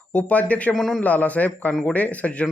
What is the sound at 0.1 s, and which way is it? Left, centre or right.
Speech, left.